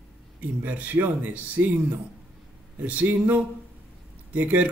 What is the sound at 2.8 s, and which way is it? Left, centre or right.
Speech, right.